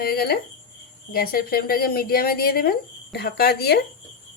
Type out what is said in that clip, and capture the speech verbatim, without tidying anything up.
হয়ে গেলে গ্যাসের ফ্লেমটাকে মিডিয়ামে দিয়ে দেবেন, ঢাকা দিয়ে।